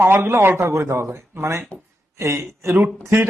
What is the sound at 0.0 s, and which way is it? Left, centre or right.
A man's voice, right.